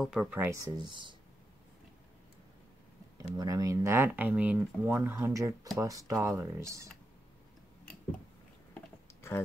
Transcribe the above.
Prices. And when I mean that, I mean $100 plus. Because